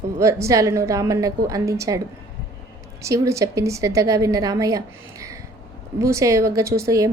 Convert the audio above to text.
వజ్రాలను రామన్నకు అందించాడు. శివుడు చెప్పింది శ్రద్ధగా విన్న రామయ్య భూసయ్య వంక చూస్తూ ఏం